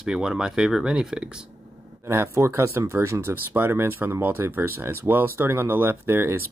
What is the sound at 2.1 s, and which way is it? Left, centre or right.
Speech, right.